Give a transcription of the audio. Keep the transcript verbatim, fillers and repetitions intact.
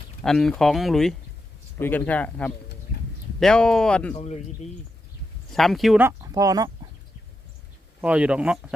อันของหลุยหลุยกันค่ะครับ เดี๋ยวอัน ของหลุยดี สามคิวเนาะพ่อเนาะพ่ออยู่ดอกเนาะ。